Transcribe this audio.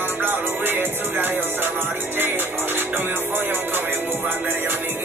On the block, the way too, got yourself all these jazz. Don't give a fuck, you don't come and move out better young nigga.